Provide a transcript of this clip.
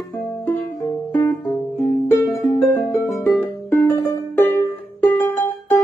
(no speech)